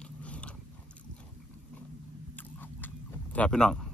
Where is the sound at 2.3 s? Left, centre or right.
Centre.